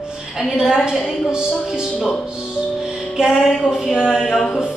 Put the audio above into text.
En je draait je enkels zachtjes los. Kijk of je jouw